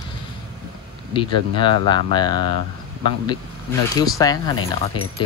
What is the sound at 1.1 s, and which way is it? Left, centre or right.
Speech, centre.